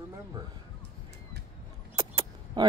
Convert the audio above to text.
Remember.